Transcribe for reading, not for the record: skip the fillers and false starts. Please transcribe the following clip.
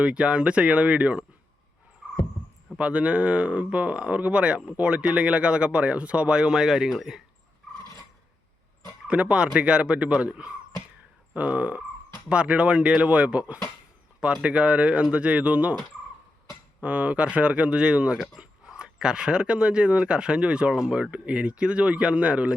ഉപയോഗിക്കാണ്ട് ചെയ്യണ വീഡിയോ ആണ്. അപ്പോൾ അതിന് ഇപ്പോൾ അവർക്ക് പറയാം, ക്വാളിറ്റി ഇല്ലെങ്കിലൊക്കെ അതൊക്കെ പറയാം, സ്വാഭാവികമായ കാര്യങ്ങൾ. പിന്നെ പാർട്ടിക്കാരെ പറ്റി പറഞ്ഞു. പാർട്ടിയുടെ വണ്ടിയിൽ പോയപ്പോൾ പാർട്ടിക്കാർ എന്ത് ചെയ്തു എന്നോ കർഷകർക്ക് എന്ത് ചെയ്തു എന്നൊക്കെ. കർഷകർക്ക് എന്താ ചെയ്തെന്ന് കർഷകൻ ചോദിച്ചോളാം പോയിട്ട്. എനിക്കിത് ചോദിക്കാനൊന്നും നേരമില്ല.